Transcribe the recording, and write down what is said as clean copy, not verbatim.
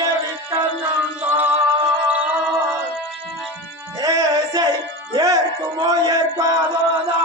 விக்கர்ணந்தான். ஏசை ஏற்குமோ ஏற்காதோ.